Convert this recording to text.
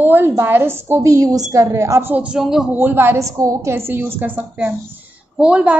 Whole virus को भी use कर रहे हैं। आप सोच रहे होंगे होल वायरस को कैसे यूज़ कर सकते हैं। होल।